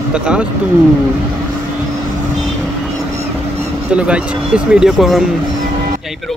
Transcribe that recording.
तथास्तु। चलो गाइस, इस वीडियो को हम यहीं पर।